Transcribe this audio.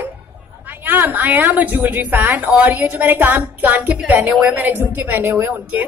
I am a jewelry fan और ये जो मैंने कान के भी पहने हुए हैं, मैंने झुमके पहने हुए हैं उनके।